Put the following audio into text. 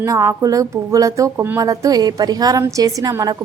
ఆకులు, పువ్వులతో, కొమ్మలతో ఏ పరిహారం చేసినా మనకు.